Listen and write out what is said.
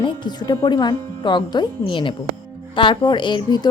কিছুটা পরিমাণ টক দই নিয়ে নেব। তারপর এর ভিতর